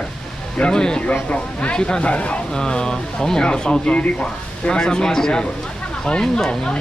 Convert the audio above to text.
因为你去看红龙的包装，它上面写红龙。